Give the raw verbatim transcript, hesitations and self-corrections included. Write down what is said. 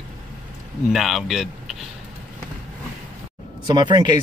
Nah, I'm good. So my friend Casey